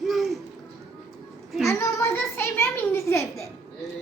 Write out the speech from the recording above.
Ben normalde sevmem, şimdi sevdim.